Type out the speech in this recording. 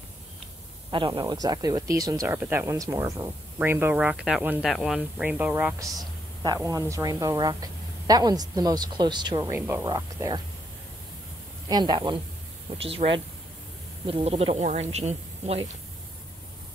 I don't know exactly what these ones are, but that one's more of a rainbow rock. That one, rainbow rocks. That one's rainbow rock. That one's the most close to a rainbow rock there. And that one, which is red with a little bit of orange and white.